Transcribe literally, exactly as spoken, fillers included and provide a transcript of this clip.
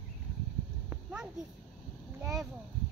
Monkeys level.